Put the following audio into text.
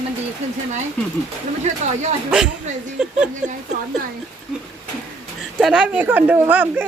มันดีขึ้นใช่ไหมแล้วมาช่วยต่อยอดยูทูบเลยสิทำยังไงสอนหน่อย จะได้มีคนดูเพิ่มขึ้น